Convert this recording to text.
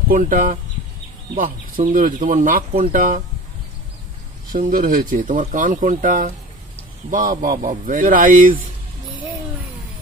কোনটা? বাহ, সুন্দর হয়েছে। তোমার নাক কোনটা? সুন্দর হয়েছে। তোমার কান কোনটা? বাহ বাহ বাহ। Your eyes.